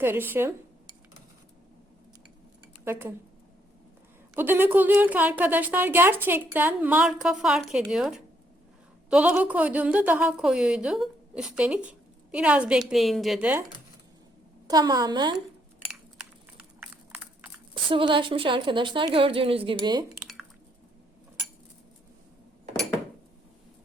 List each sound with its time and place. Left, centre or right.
0.0 s speech: centre
2.8 s speech: centre
4.4 s a woman's voice: centre
14.7 s a woman's voice: centre
16.1 s a sound: centre
17.8 s a woman's voice: right
20.1 s squish: centre